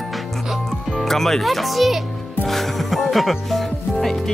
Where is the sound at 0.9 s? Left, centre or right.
Centre.